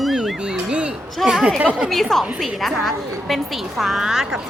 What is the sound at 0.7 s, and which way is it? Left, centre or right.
A woman's voice, centre.